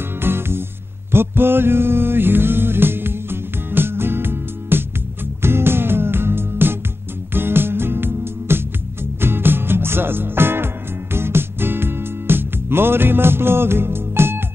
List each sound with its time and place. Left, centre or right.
0.2 s music: right